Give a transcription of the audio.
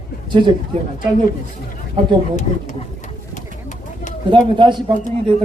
제적이 되어가 잘려버렸어요. 학교 못 다니고. 그 다음에 다시 박정희 대통령.